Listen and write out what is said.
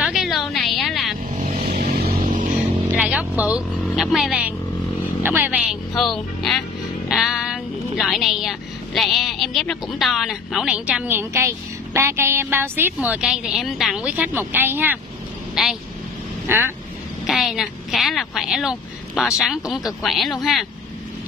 Có cái lô này á là gốc bự, gốc mai vàng, gốc mai vàng thường ha. Loại này là em ghép nó cũng to nè, mẫu này 100.000 cây, 3 cây em bao ship, 10 cây thì em tặng quý khách một cây ha. Đây đó, cây nè khá là khỏe luôn, bo sắn cũng cực khỏe luôn ha.